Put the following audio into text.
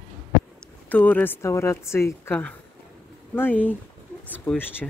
Tu restauracyjka. No i spójrzcie.